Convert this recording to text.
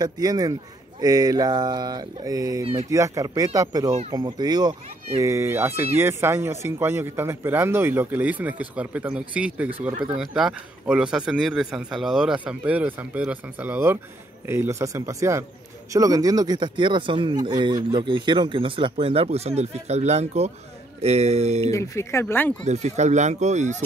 Ya tienen metidas carpetas, pero como te digo, hace 10 años, 5 años que están esperando y lo que le dicen es que su carpeta no existe, que su carpeta no está, o los hacen ir de San Salvador a San Pedro, de San Pedro a San Salvador, y los hacen pasear. Yo lo que entiendo es que estas tierras son lo que dijeron que no se las pueden dar porque son del fiscal Blanco. Del fiscal Blanco. Del fiscal Blanco y su